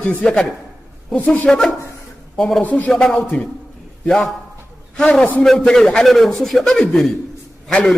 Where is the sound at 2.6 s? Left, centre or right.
Left.